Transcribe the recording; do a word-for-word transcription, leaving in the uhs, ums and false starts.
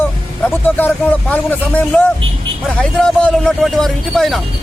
ప్రభుత్వ కార్యక్రమంలో పాల్గొన్న సమయంలో మరి హైదరాబాద్లో ఉన్నటువంటి వారి ఇంటిపైన.